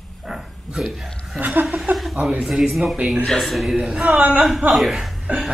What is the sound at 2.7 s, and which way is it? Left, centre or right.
Speech, centre.